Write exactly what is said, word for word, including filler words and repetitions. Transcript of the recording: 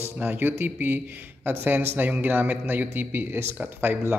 Na U T P at sense na yung ginamit na U T P is cat five lang.